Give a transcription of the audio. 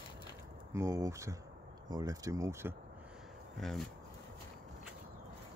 More water, or left in water.